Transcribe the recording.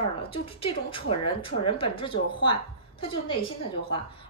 儿了。就这种蠢人，蠢人本质就是坏，他就内心他就坏。